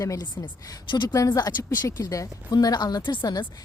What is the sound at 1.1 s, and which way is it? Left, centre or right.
A woman's voice, left.